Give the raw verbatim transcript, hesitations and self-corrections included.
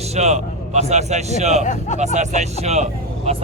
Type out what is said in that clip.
চারশো, পাঁচ হাজার চারশো, পাঁচ হাজার চারশো।